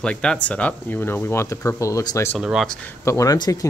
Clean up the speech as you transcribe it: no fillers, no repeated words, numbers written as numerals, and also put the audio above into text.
Like that setup, you know, we want the purple, it looks nice on the rocks. But when I'm taking